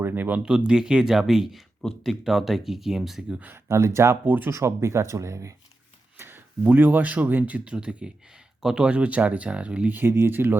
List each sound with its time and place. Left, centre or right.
0.0 s speech: right
0.7 s speech: centre
1.8 s speech: centre
2.2 s speech: centre
3.4 s speech: right
6.1 s speech: right; by 9.9 s centre
9.9 s speech: right